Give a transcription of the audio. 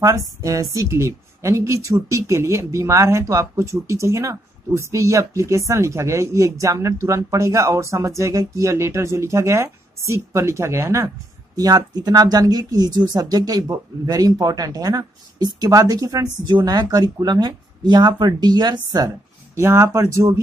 For sick leave, यानी कि छुट्टी के लिए, बीमार हैं तो आपको छुट्टी चाहिए ना, तो उस पर ये एप्लीकेशन लिखा गया है। ये एग्जामिनर तुरंत पढ़ेगा और समझ जाएगा कि यह लेटर जो लिखा गया है सिक पर लिखा गया है ना। तो यहाँ इतना आप जान गए कि ये जो सब्जेक्ट है वेरी इंपॉर्टेंट है ना। इसके बाद देखिए फ्रेंड्स, जो नया करिकुलम है, यहाँ पर डियर सर, यहाँ पर जो भी।